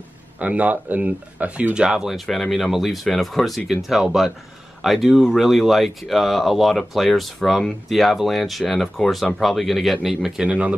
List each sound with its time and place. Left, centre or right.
0.4 s speech: right
1.8 s speech: centre
2.3 s speech: centre
10.4 s speech: right